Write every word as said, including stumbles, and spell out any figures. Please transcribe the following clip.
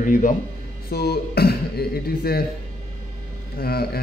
Rhythm. So it is a uh,